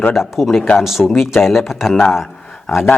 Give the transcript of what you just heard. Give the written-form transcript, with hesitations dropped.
ระดับผู้อำนวยการศูนย์วิจัยและพัฒนาด้าน